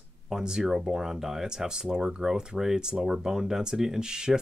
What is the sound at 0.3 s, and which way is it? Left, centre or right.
Speech, centre.